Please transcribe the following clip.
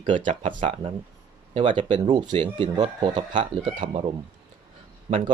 เกิดจากผัสสะนั้น ไม่ว่าจะเป็นรูปเสียงกลิ่นรสโผฏฐัพพะหรือก็ธรรมอารมณ์ มันก็